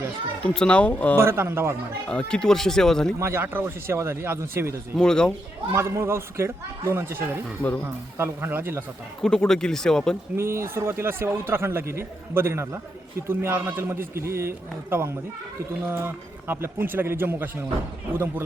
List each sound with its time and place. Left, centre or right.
0.4 s speech: centre
1.1 s speech: right
2.0 s speech: centre
3.2 s speech: right
4.9 s speech: centre
5.7 s speech: right
9.2 s speech: centre
10.3 s speech: right